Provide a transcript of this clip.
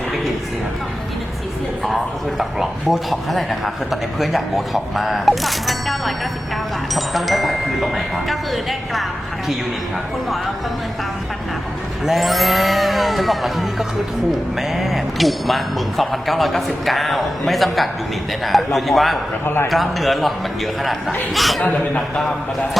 ไม่กี่ซีครับ ที่1 ซีซี อ๋อ ก็คือตักหลอกโบท็อกเท่าไหร่นะคะ คือตอนนี้เพื่อนอยากโบท็อกมาก 2,999 บาท 2,900บาทคือตรงไหนคะ ก็คือได้กรามค่ะ กี่ unit คะ คุณหมอประเมินตามปัญหาของลูกค้า และจะบอกแล้วที่นี่ก็คือถูกแม่ ถูกมากมึง 2,999 ไม่จำกัด unit ด้วยนะอยู่ที่ว่า เท่าไหร่ กล้ามเนื้อหล่อนมันเยอะขนาดไหน น่าจะเป็นนักกล้ามก็ได้